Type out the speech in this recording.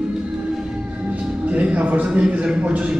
A fuerza tiene que ser 8.50.